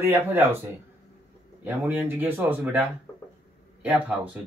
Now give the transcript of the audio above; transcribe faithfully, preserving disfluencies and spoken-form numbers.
F જ આવશે. એમોનિયાની જગ્યાએ શું આવશે બેટા? એફ આવશે.